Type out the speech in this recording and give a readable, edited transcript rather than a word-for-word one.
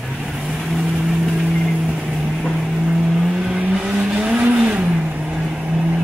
(no speech)